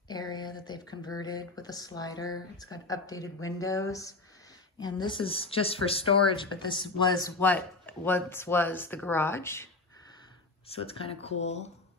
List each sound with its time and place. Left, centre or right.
0.1 s a sound: centre
2.5 s speech: centre
10.7 s speech: centre